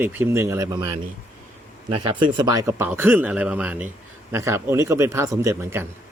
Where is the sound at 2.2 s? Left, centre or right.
Centre.